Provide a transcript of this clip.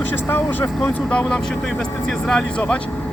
To się stało, że w końcu udało nam się tę inwestycję zrealizować.